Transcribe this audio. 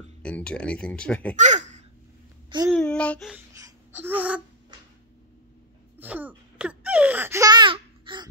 Into anything today.